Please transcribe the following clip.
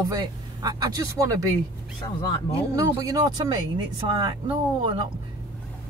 It. I just want to be... Sounds like mould. No, but you know what I mean? It's like, no, not...